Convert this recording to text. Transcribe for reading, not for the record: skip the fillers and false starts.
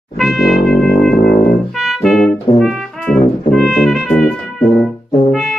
(no speech)